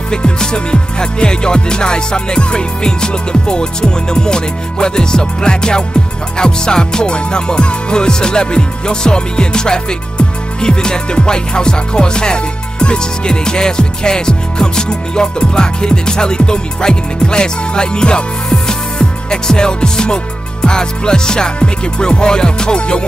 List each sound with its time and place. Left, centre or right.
0.1 s music: left